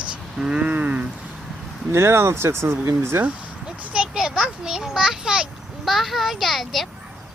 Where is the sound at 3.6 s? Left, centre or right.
Centre.